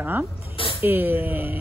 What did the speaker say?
E